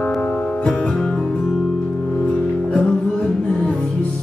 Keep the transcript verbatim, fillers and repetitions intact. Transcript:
Of what Matthew.